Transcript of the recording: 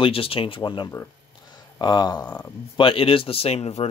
Just changed one number. But it is the same inverter.